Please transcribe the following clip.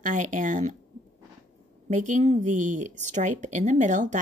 I am making the stripe in the middle.